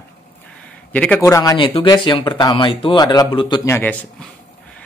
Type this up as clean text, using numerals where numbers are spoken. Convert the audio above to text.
Jadi kekurangannya itu guys, yang pertama itu adalah Bluetoothnya guys.